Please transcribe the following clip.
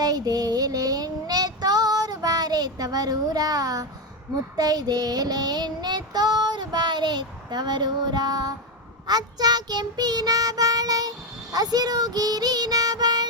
ಮುತ್ತೈದೆಯಲೆ ಎಣ್ಣೆ ತೋರು ಬಾರೆ ತವರೂರ, ಮುತ್ತೈದೆಯಲೆ ಎಣ್ಣೆ ತೋರು ಬಾರೆ ತವರೂರ. ಅಚ್ಚ ಕೆಂಪಿನ ಬಳೆ, ಹಸಿರು ಗಿರಿನ ಬಳೆ.